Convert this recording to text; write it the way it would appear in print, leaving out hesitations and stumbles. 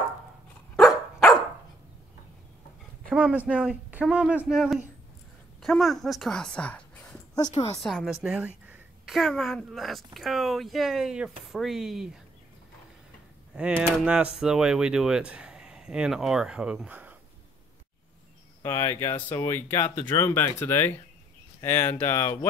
Come on, Miss Nellie. Come on, Miss Nellie. Come on, let's go outside. Let's go outside, Miss Nellie. Come on, let's go. Yay, you're free. And that's the way we do it in our home. All right, guys, so we got the drone back today. And what